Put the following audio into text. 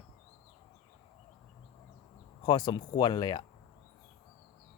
พอสมควรเลยอะ